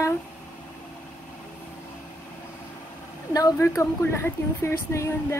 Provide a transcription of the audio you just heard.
Na-overcome ko lahat yung fears na yun.